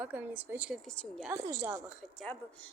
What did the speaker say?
Ко мне спичка костюм. Я ждала хотя бы.